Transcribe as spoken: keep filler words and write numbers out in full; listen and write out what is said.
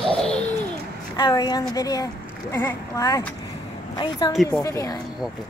Oh, are you on the video? Yeah. Why? Why are you telling me he's Keep walking. videoing? Keep walking.